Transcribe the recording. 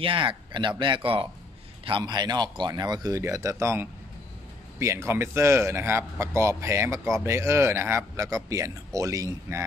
ยากอันดับแรกก็ ทำภายนอกก่อนนะก็คือเดี๋ยวจะต้อง เปลี่ยนคอมเพรสเซอร์นะครับ ประกอบแผงประกอบ dryer นะครับ แล้วก็เปลี่ยน O-ring นะ